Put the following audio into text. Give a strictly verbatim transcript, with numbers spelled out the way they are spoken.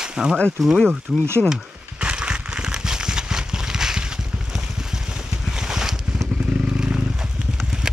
Awake dungu yo, dungu sing.